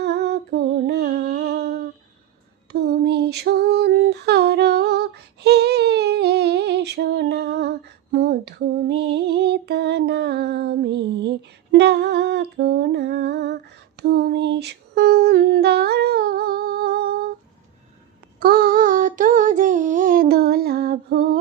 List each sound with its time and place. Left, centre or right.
0.0 s humming: right
2.7 s female singing: right
18.3 s a sound: right